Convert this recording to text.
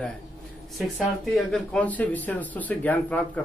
शिक्षार्थी अगर कौन से विषय वस्तु से ज्ञान प्राप्त कर।